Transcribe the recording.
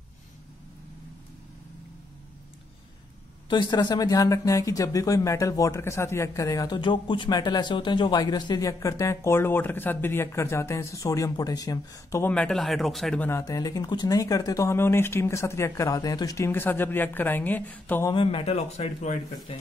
तो इस तरह से हमें ध्यान रखना है कि जब भी कोई मेटल वाटर के साथ रिएक्ट करेगा तो जो कुछ मेटल ऐसे होते हैं जो वाइगरसली रिएक्ट करते हैं, कोल्ड वाटर के साथ भी रिएक्ट कर जाते हैं, जैसे सोडियम पोटेशियम, तो वो मेटल हाइड्रोक्साइड बनाते हैं। लेकिन कुछ नहीं करते तो हमें उन्हें स्टीम के साथ रिएक्ट कराते हैं, तो स्टीम के साथ जब रिएक्ट कराएंगे तो हमें metal oxide provide करते हैं।